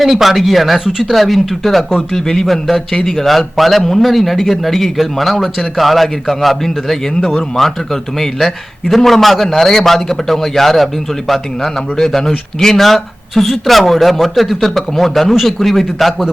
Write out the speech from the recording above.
முன்னணி பாடகியான சுசித்ராவின் ட்விட்டர் அக்கௌண்டில் வெளிவந்த செய்திகளால் பல முன்னணி நடிகர் நடிகைகள் மன உளைச்சலுக்கு ஆளாகியிருக்காங்க அப்படின்றதுல எந்த ஒரு மாற்று கருத்துமே இல்லை. இதன் மூலமாக நிறைய பாதிக்கப்பட்டவங்க யாரு அப்படின்னு சொல்லி பாத்தீங்கன்னா நம்மளுடைய தனுஷ். ஏன்னா சுசித்ராவோட மொத்த ட்விட்டர் பக்கமும் தனுஷை குறிவைத்து தாக்குவது